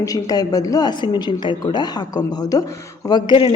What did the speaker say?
ಮೆಣಸಿನ್ಕಾಯಿ ಬದಲು ಹಸಿಮೆಣ್ಸಿನ್ಕಾಯಿ ಕೂಡ ಹಾಕ್ಕೊಬಹುದು. ಒಗ್ಗರಣೆ.